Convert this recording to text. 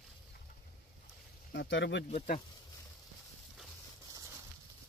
આ તરબૂચ બતા.